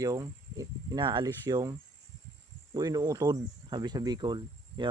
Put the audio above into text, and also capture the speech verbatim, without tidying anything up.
Yung inaalis yung o inuutod, sabi sa Bicol.